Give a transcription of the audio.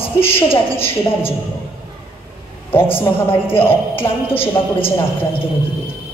অস্পৃশ্য জাতির সেবার জন্য। পক্স মহামারীতে অক্লান্ত সেবা করেছেন আক্রান্ত রোগীদের।